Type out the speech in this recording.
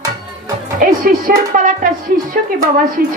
এই শিষ্যের পালাটা শিষ্যকে বাবা শিষ্য।